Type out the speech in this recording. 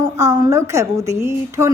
အောင်လုပ်ခဲ့ဖူးသည်။ ထို့